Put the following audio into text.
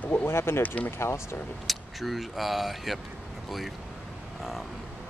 What happened to Drew McAllister? Drew's hip, I believe.